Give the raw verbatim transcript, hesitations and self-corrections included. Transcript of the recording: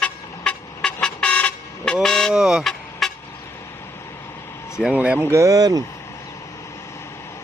โอ้ เสียงแหลมเกิน